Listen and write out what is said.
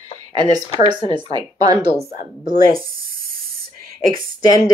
And this person is like bundles of bliss, extended.